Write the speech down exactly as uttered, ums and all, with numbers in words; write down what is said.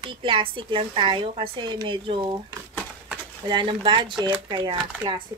Classic lang tayo kasi medyo wala nang budget, kaya classic.